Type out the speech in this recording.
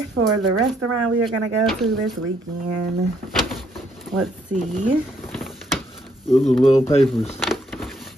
For the restaurant we are going to go to this weekend. Let's see. Those are little papers.